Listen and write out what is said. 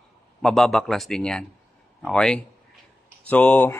Mababaklas din yan. Okay? So,